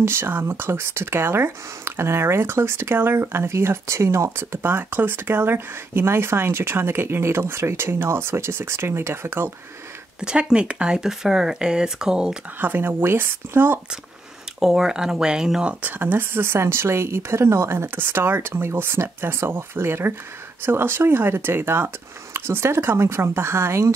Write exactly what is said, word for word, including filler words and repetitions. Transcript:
Um, close together and an area close together, and if you have two knots at the back close together, you may find you're trying to get your needle through two knots, which is extremely difficult. The technique I prefer is called having a waist knot or an away knot, and this is essentially you put a knot in at the start and we will snip this off later. So I'll show you how to do that. So instead of coming from behind,